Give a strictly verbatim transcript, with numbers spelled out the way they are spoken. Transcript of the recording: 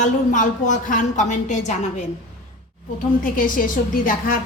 আলুর মালপোয়া খান কমেন্টে জানাবেন। প্রথম থেকে শেষ অবধি দেখার।